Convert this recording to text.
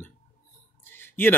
You